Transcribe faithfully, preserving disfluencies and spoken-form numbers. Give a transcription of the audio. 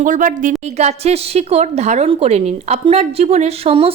মঙ্গলবার দিন এই গাছের শিকড় ধারণ করে নিন। আপনার জীবনের সমস্ত।